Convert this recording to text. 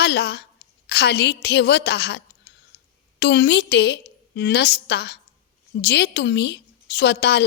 खाली ठेवत आहात. तुम्ही ते नसता जे तुम्ही स्वतःला.